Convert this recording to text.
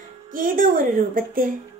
ஏதோ ஒரு ரூபத்தில்.